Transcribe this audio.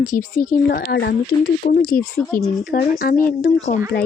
Gypsy কিনলো, আর আমি কিন্তু কোনো জিপসি কিনিনি, কারণ আমি একদম কম প্রাইস।